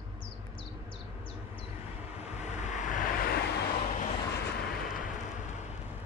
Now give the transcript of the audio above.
(no speech)